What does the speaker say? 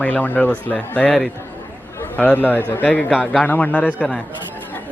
महिला मंडळ बसलंय तयारीत, हळद लावायचं. काय गाणं म्हणणार आहेस का नाही?